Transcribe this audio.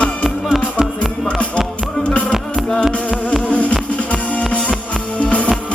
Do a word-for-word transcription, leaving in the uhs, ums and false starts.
หรือมาบาสีมากับของรักกันรักกัน